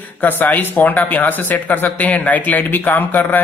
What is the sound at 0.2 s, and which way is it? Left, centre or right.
Speech, left.